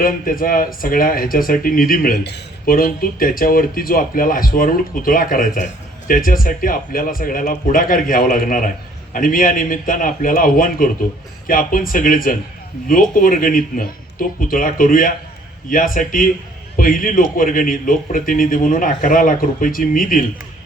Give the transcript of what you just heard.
त्याचा सगळ्या ह्याच्यासाठी निधी मिळेल, परंतु त्याच्यावरती जो आपल्याला अश्वारूढ पुतळा करायचा आहे त्याच्यासाठी आपल्याला सगळ्याला पुढाकार घ्यावा लागणार आहे. आणि मी या निमित्तानं आपल्याला आव्हान करतो की आपण सगळेजण लोकवर्गणीतनं तो पुतळा करूया. यासाठी पहिली लोकवर्गणी लोकप्रतिनिधी म्हणून 11 लाख रुपयाची मी देईल.